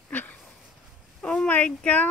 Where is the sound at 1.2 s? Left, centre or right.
Centre.